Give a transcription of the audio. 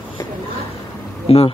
Nah.